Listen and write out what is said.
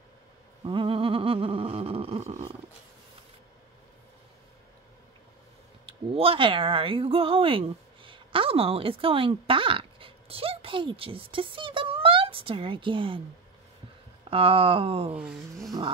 Where are you going? Elmo is going back 2 pages to see the monster again. Oh,